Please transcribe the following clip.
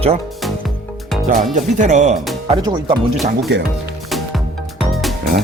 자, 이제 밑에는 아래쪽을 일단 먼저 잠글게요.